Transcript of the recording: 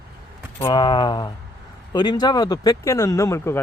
와, 어림 잡아도 100개는 넘을 것 같아요.